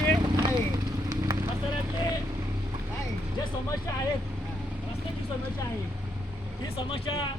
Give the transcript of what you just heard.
पसाऱ्यातले जे समस्या आहेत, रस्त्याची समस्या आहे, ही समस्या.